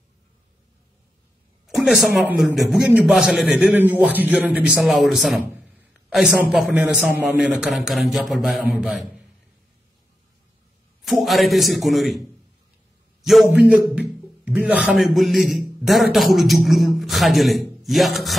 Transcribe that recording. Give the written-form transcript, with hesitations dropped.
Ku ne sa maam am na lu mu def. Bu ngeen ñu baasalee tey, da leen ñu wax ci yonente bi sallallahu alayhi wa sallam. Ay sama papa nee na, sama maam nee na, karang karang, jàppal bàyyi, amul bàyyi. Faut arrêter ces conneries. Yow biñ la xamee ba léegi, dara taxul a jóg lu dul xaajale, yàq.